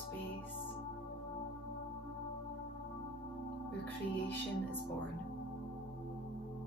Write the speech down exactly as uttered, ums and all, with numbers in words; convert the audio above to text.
Space where creation is born.